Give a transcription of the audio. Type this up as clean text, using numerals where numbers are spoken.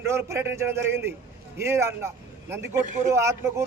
రోజులు పర్యటించడం జరిగింది. ఈ నందికొట్కూరు, ఆత్మకూరు.